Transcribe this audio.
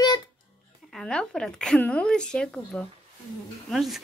Она проткнула себе губу. Можно сказать.